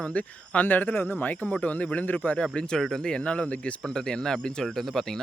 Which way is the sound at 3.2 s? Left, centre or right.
Left.